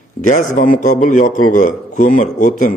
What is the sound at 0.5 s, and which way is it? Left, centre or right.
A man's voice, left.